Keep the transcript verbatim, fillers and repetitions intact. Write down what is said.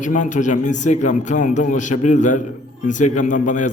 Ercüment Hocam Instagram kanalından ulaşabilirler. Instagram'dan bana